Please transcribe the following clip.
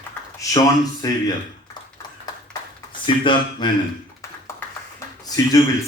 Sean Xavier, Siddharth Menon, Siju.